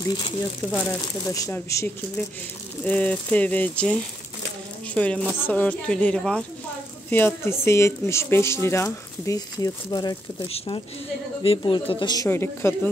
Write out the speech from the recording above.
Bir fiyatı var arkadaşlar. Bir şekilde PVC şöyle masa örtüleri var. Fiyatı ise 75 lira bir fiyatı var arkadaşlar. Ve burada da şöyle kadın.